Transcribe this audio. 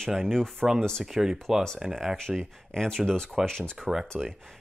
I knew from the Security Plus, and it actually answered those questions correctly.